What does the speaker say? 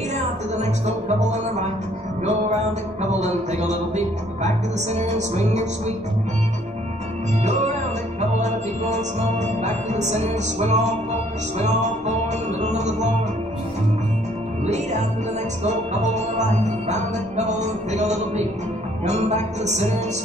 Out to the next old couple on the right. Go round a couple and take a little peek. Back to the center and swing your sweep. Go round a couple and a peek once more. Back to the center, swing all four in the middle of the floor. Lead out to the next old couple on the right. Round that couple and take a little peek. Come back to the center and